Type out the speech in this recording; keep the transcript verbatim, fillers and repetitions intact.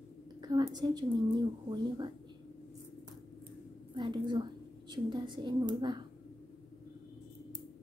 Các bạn xếp cho mình nhiều khối như vậy. Và được rồi, chúng ta sẽ nối vào.